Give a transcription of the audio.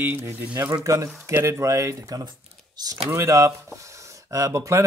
They're never gonna get it right. They're gonna screw it up. But Planet